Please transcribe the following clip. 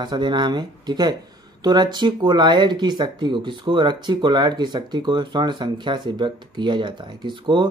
देना हमें, ठीक है। तो रक्षी कोलायड की शक्ति को, किसको? रक्षी कोलायड की शक्ति को स्वर्ण संख्या से व्यक्त किया जाता है। किसको?